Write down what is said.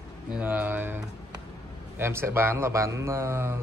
Nên là em sẽ bán là bán.